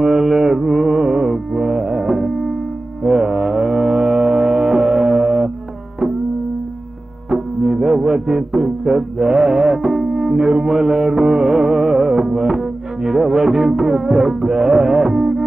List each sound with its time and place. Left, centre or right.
0.0 s music: centre
7.2 s music: centre